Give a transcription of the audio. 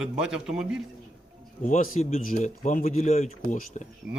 Придбати автомобіль? У вас є бюджет, вам виділяють кошти.